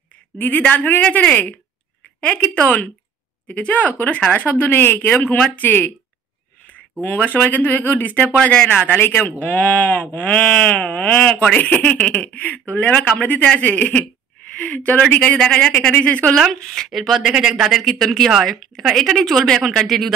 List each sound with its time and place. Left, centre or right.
0.4 s speech: left
16.9 s a woman's voice: centre
17.2 s speech: centre
17.8 s a woman's voice: centre